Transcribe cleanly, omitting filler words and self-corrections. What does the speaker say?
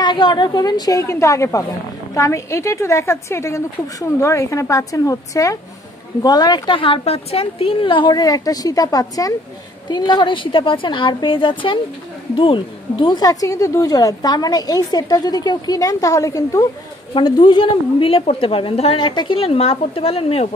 আগে অর্ডার করবেন সেই কিন্তু আগে পাবেন। তো আমি এটা একটু দেখাচ্ছি, এটা কিন্তু খুব সুন্দর। এখানে পাচ্ছেন হচ্ছে গলার একটা হার পাচ্ছেন, তিন লহরের একটা সীতা পাচ্ছেন, তিন লহরের সীতা পাচ্ছেন, আর পেয়ে যাচ্ছেন দুল। দুল থাকছে কিন্তু দুই জোড়া। তার মানে এই সেটটা যদি কেউ কিনেন তাহলে কিন্তু মানে দুইজনে মিলে পড়তে পারবেন। ধরেন একটা কিনলেন, মা পড়তে পারলেন, মেয়েও।